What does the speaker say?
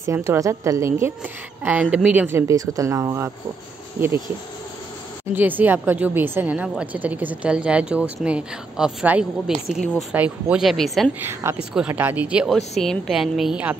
इसे हम थोड़ा सा तल लेंगे and medium flame पे इसको तलना होगा आपको। ये देखिए, जैसे ही आपका जो बेसन है ना वो अच्छे तरीके से तल जाए, जो उसमें फ्राई हो, बेसिकली वो फ्राई हो जाए बेसन, आप इसको हटा दीजिए और सेम पैन में ही आप।